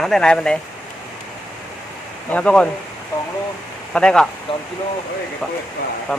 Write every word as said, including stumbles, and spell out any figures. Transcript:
ได้หลายปันได นี่ครับทุกคน สองโล เท่าได้ก็ สองกิโลเฮ้ยเปิด ประ